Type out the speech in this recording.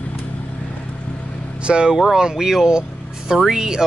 So we're on wheel 3 of